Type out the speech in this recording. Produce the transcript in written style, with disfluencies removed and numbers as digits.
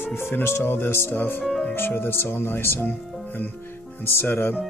We finished all this stuff. Make sure that's all nice and set up.